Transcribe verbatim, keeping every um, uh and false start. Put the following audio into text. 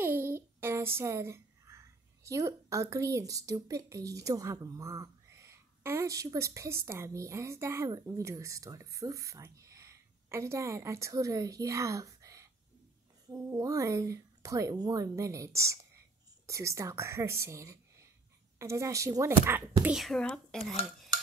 And I said, "You ugly and stupid and you don't have a mom." And she was pissed at me. And that happened we just started a food fight. And then I told her, you have one point one minutes to stop cursing. And then she wanted, I beat her up and I.